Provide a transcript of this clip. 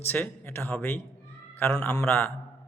এটা হবেই, কারণ আমরা।